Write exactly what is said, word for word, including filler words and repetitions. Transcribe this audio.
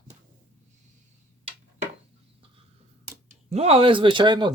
Ну, але, звичайно,